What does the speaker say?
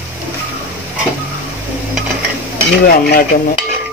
ഇനി ഇത് നന്നായിട്ടൊന്ന്